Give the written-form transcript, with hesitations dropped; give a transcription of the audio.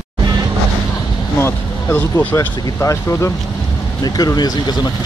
Na hát, ez az utolsó esténk itt Thaiföldön. Még körülnézünk ezen a kis